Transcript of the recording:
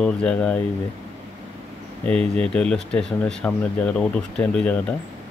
জায়গা। এই যে এটা হলো স্টেশনের সামনের জায়গাটা, অটো স্ট্যান্ড ওই জায়গাটা।